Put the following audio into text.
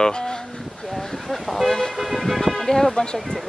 And yeah, for fall. And they have a bunch of activities.